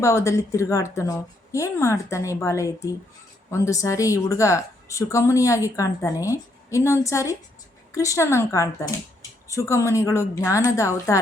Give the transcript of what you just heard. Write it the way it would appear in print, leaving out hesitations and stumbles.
ಭಾವದಲ್ಲಿ ತಿರುಗಾಡ್ತಾನೋ, ಏನು ಮಾಡ್ತಾನೆ ಬಾಲಯತಿ? ಒಂದು ಸಾರಿ ಈ ಹುಡುಗ ಶುಕಮುನಿಯಾಗಿ ಕಾಣ್ತಾನೆ, ಇನ್ನೊಂದು ಸಾರಿ ಕೃಷ್ಣನಂಗೆ ಕಾಣ್ತಾನೆ. ಶುಕಮುನಿಗಳು ಜ್ಞಾನದ ಅವತಾರ.